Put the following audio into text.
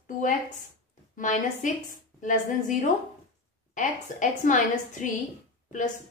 2x minus 6 less than 0, x x minus 3 plus.